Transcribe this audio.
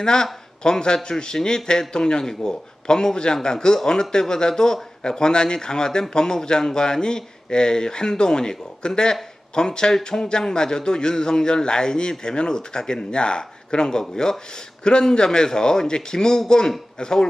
나 검사 출신이 대통령이고 법무부 장관, 그 어느 때보다도 권한이 강화된 법무부 장관이 한동훈이고, 근데 검찰총장마저도 윤석열 라인이 되면 어떡하겠느냐 그런 거고요. 그런 점에서 이제 김후곤 서울.